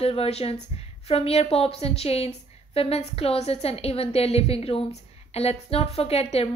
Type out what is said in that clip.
Versions, from earbobs and chains, women's closets, and even their living rooms. And let's not forget their